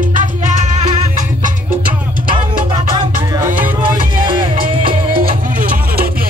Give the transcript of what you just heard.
Ọkụ na-ewutekwa.